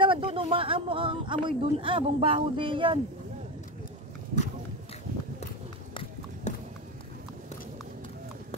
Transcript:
Naman doon umaamo ang amoy doon ah, bang baho di yan.